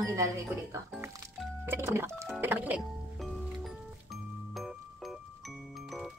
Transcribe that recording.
Ilalagay ko dito.